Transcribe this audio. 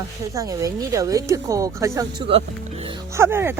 세상에 웬일이야. 왜 이렇게 커 가시상추가. 화면에.